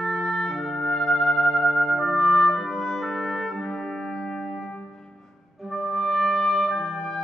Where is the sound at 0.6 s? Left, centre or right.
Centre.